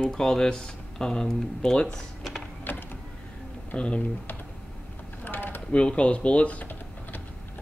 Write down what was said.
We'll call this bullets. We will call this bullets.